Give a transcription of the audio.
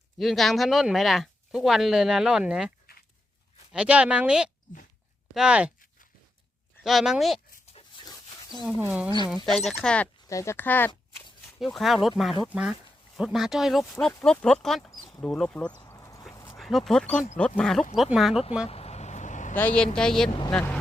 ยืนกลางถนนไหมล่ะ ทุกวันเลยนะร่อนนะ ไอ้จ้อยมังนี้ จ้อย จ้อยมังนี้ อื้อหือใจจะขาดใจจะขาด หิ้วข้าวรถมารถมารถมาจ้อยลบลบลบรถก่อน ดูลบรถ ลบรถก่อนรถมาลุกรถมารถมา ใจเย็นใจเย็นนั่น